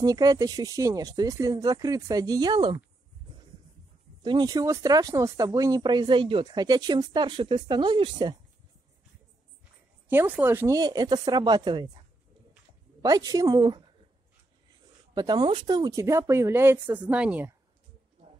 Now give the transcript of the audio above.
Возникает ощущение, что если закрыться одеялом, то ничего страшного с тобой не произойдет. Хотя чем старше ты становишься, тем сложнее это срабатывает. Почему? Потому что у тебя появляется знание.